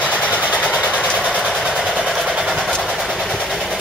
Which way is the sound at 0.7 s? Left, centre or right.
Right.